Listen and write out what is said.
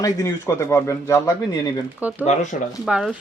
অনেকদিন ইউজ করতে পারবেন, যার লাগবে নিয়ে নেবেন। কত? 1200 টাকা। 1200।